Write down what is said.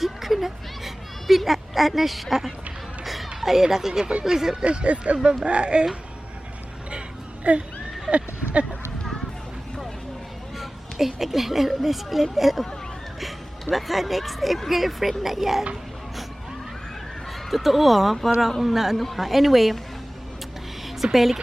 Ko na, binata na siya. Ayan, nakikipag-usap na siya sa babae. Eh, naglalaro na sila dalawa. Baka next time girlfriend na yan. Totoo ah, para akong naano ha. Anyway, si Peli.